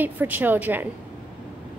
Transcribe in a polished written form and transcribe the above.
For children.